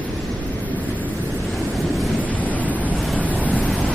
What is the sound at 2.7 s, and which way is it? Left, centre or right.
Waves, right.